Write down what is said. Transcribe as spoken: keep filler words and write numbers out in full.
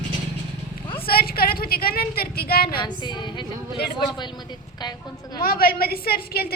Search करत होती का नंतर ती गाणं. आणि ते ह्याच्यात मोबाईल मध्ये काय कोणचं गाणं? मोबाईल मध्ये सर्च केलं.